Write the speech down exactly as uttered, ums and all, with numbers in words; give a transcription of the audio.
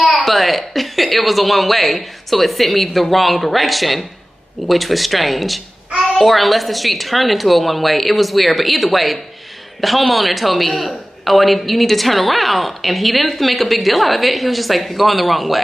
But it was a one-way, so it sent me the wrong direction, which was strange. Or unless the street turned into a one-way, it was weird. But either way, the homeowner told me, oh, I need, you need to turn around. And he didn't make a big deal out of it. He was just like, you're going the wrong way.